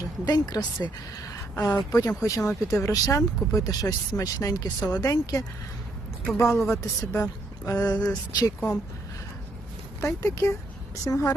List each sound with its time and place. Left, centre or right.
0.0 s a woman's voice: left
7.9 s speech: left
10.0 s speech: left